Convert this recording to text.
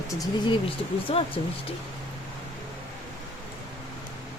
ঝিরিঝিরি বৃষ্টি, বুঝতে পারছো বৃষ্টি?